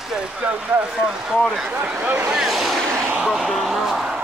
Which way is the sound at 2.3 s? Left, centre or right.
Centre.